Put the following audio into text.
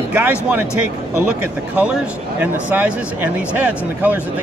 Guys want to take a look at the colors and the sizes and these heads and the colors that they